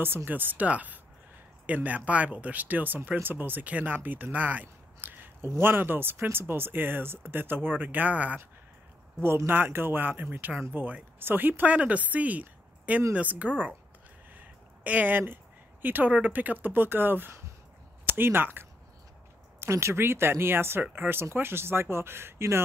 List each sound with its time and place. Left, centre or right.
0.0 s speech: right
9.5 s speech: right
11.7 s speech: right
14.3 s a sound: right
15.8 s speech: right
19.6 s speech: right